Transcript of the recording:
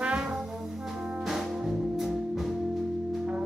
(no speech)